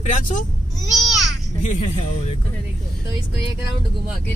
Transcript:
प्रियांशु? देखो तो इसको एक राउंड घुमा के।